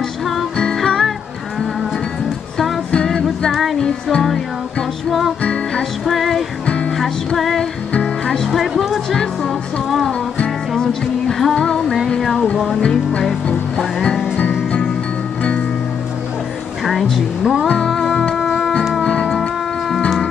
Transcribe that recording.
时候害怕，从此不在你左右，或是我还是会，还是会，还是会不知所措。从今以后没有我，你会不会太寂寞？